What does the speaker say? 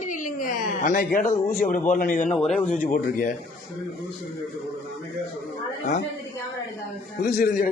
அன்னைக்கு கேட்டது ஊசி அப்படி போடல, நீ இது என்ன ஒரே ஊசி வச்சு போட்டிருக்கிய? ஆ? புது சிரிஞ்சு.